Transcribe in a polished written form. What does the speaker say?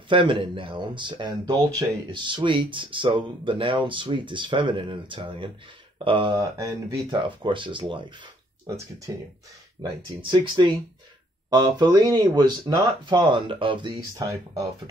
Feminine nouns, and dolce is sweet, so the noun sweet is feminine in Italian, and vita, of course, is life. Let's continue. 1960. Fellini was not fond of these type of